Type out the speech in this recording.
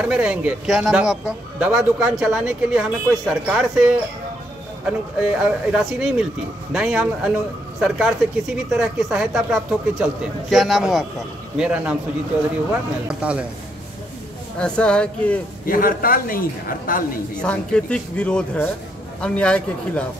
में रहेंगे। क्या नाम हुआ आपका? दवा दुकान चलाने के लिए हमें कोई सरकार से राशि नहीं मिलती, ना ही हम सरकार से किसी भी तरह की सहायता प्राप्त होकर चलते हैं। क्या नाम हुआ आपका? मेरा नाम सुजीत चौधरी हुआ। हड़ताल है, ऐसा है कि ये हड़ताल नहीं है, हड़ताल नहीं है, सांकेतिक विरोध है अन्याय के खिलाफ।